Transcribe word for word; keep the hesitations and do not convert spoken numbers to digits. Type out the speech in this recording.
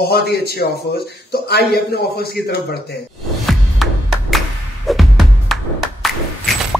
बहुत ही अच्छे ऑफर्स। तो आइए अपने ऑफर्स की तरफ बढ़ते हैं।